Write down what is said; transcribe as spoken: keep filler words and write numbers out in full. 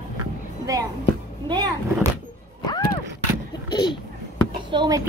Vean, vean. ¡Ah! So metí.